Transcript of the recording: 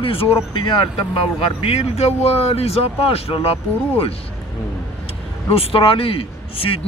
Les Européens تما والغربيين لقاو les Apaches la peau rouge. l'Australie sud.